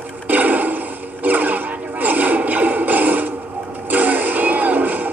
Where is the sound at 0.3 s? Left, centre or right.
Right.